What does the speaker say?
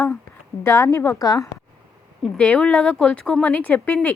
దాన్ని ఒక దేవుళ్ళలాగా కొలుచుకోమని చెప్పింది.